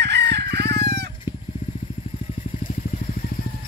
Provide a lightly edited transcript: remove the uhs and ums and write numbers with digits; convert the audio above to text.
(no speech)